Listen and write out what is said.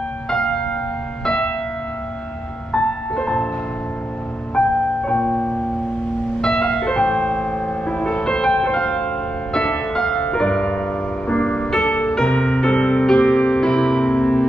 (no speech)